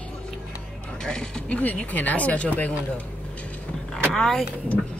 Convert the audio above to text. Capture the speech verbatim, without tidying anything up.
All right. You can, you cannot see out your back window. I.